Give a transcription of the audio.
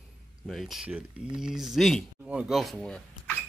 Made shit easy. I want to go somewhere.